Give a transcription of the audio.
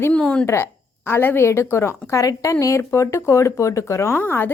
13.5 அளவு எடுக்கிறோம். கரெக்டாக நேர் போட்டு கோடு போட்டுக்கிறோம். அது.